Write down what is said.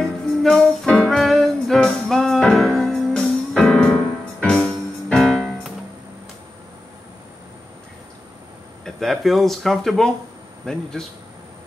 No friend of mine. If that feels comfortable, then you just